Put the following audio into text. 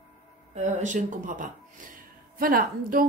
Je ne comprends pas. Voilà, donc.